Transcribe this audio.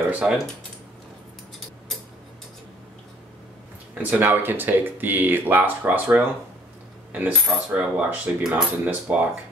Other side. And so now we can take the last crossrail, and this crossrail will actually be mounted in this block.